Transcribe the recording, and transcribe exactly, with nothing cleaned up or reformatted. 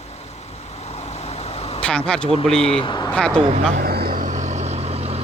ทางพาดชุมพลบุรีท่าตูมเนาะ